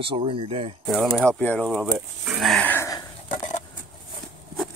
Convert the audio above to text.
This will ruin your day. Here, let me help you out a little bit.